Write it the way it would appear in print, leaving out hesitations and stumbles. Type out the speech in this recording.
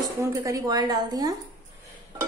Spoon के करीब oil डाल दिया।